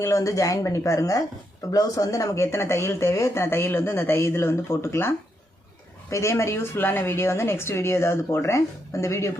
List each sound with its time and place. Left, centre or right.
0.0 s speech: left